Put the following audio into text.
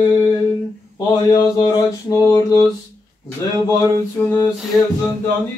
Պահեա զառաջնորդս, զեղբարութիւնս եւ զընտանիս։